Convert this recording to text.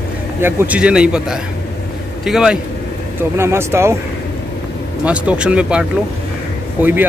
या कुछ चीज़ें नहीं पता है। ठीक है भाई, तो अपना मस्त आओ, मस्त ऑक्शन में पार्ट लो, कोई भी।